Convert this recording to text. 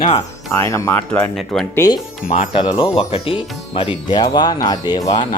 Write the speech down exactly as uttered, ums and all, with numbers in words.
ఆయన మాట్లాడినటువంటి మాటలలో ఒకటి, మరి దేవా నా దేవా నా.